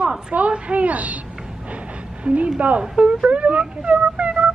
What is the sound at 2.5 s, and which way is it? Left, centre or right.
Speech, right.